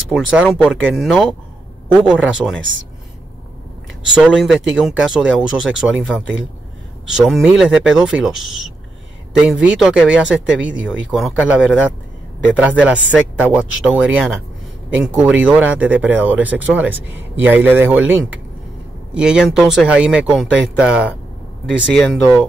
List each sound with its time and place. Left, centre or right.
0.1 s speech: centre
2.6 s speech: right
4.1 s speech: centre
19.1 s speech: centre